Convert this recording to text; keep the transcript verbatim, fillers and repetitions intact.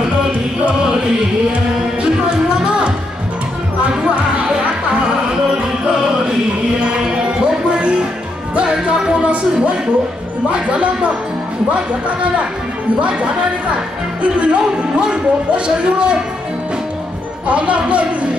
Lórí lórí ẹ. Ṣùgbọ́n ìwọ náà àdúrà àyàpá. Lórí lórí ẹ. Gbogbo yín bẹ́ẹ̀ jagun lọ sí ìlú òyìnbó, ìbàjẹ́ London, ìbàjẹ́ Canada, ìbàjẹ́ Amẹ́ríkà, ibi yóò ìlú òyìnbó ó ṣe Europe. Ọlọ́run ló ní.